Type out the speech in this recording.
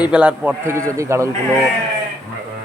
এই বেলার পর থেকে যদি গাড়লগুলো।